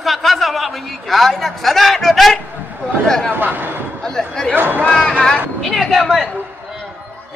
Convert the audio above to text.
Ka samu abin yi ke. A ina sana'a ɗoɗar. Allah ya ma. Allah ya tsare. Yawwa, ina ga ma yanzu.